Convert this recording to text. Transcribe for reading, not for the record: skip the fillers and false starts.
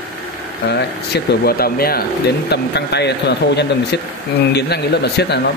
Đấy, siết vừa vừa tầm nhá, đến tầm căng tay thôi là thôi nha, đừng siết nghiến răng nghiến lợi mà siết là nó.